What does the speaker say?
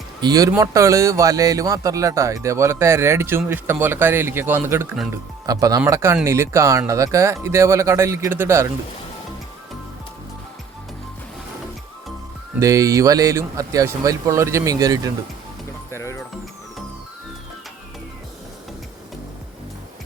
ഈ ഒരു മുട്ടകള് വലയിൽ മാത്രല്ല കേട്ടാ, ഇതേപോലെ തെരയടിച്ചും ഇഷ്ടം പോലെ കരയിലേക്കൊക്കെ വന്ന് കിടക്കുന്നുണ്ട്. അപ്പൊ നമ്മുടെ കണ്ണിൽ കാണുന്നതൊക്കെ ഇതേപോലെ കടലിലേക്ക് എടുത്തിടാറുണ്ട്. ദേ ഈ വലയിലും അത്യാവശ്യം വലിപ്പമുള്ള ഒരു ചെമ്മീൻ കയറിയിട്ടുണ്ട്.